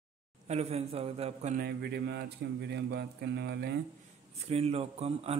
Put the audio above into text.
Hello friends, स्वागत है आपका नए वीडियो में। आज के हम वीडियो में बात करने वाले हैं स्क्रीन लॉक को हम।